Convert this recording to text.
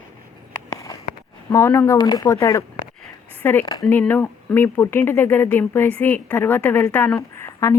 మౌనంగా ఉండిపోతాడు. సరే, నిన్ను మీ పుట్టింటి దగ్గర దింపేసి తర్వాత వెళ్తాను అని.